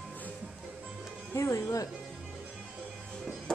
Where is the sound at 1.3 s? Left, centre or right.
Left.